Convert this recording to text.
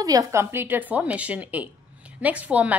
We have completed for machine A. Next for